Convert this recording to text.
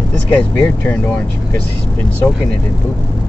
This guy's beard turned orange because he's been soaking it in poop.